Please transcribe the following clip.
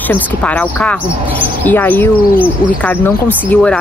Tivemos que parar o carro e aí o Ricardo não conseguiu o horário.